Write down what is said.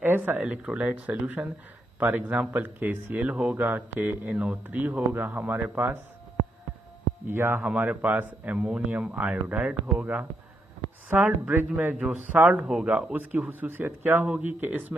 ऐसा electrolyte solution, for example KCl होगा, KNO3 होगा हमारे पास, या हमारे पास एमोनियम आयोडाइड होगा। साल्ट ब्रिज में जो साल्ट होगा उसकी खुसूसियत क्या होगी कि इसमें